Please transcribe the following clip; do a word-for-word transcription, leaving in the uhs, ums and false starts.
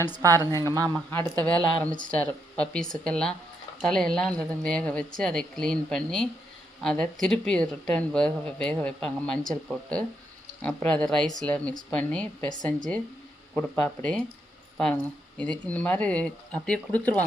Friends பாருங்கள், எங்கள் மாமா அடுத்த வேலை ஆரம்பிச்சிட்டாரு. பப்பீஸுக்கெல்லாம் தலையெல்லாம் அந்த இதை வேக வச்சு அதை க்ளீன் பண்ணி அதை திருப்பி ரிட்டர்ன் வேக வேக வைப்பாங்க மஞ்சள் போட்டு. அப்புறம் அதை ரைஸில் மிக்ஸ் பண்ணி பிசைஞ்சு கொடுப்பா. அப்படி பாருங்கள், இது இந்த மாதிரி அப்படியே கொடுத்துருவாங்க.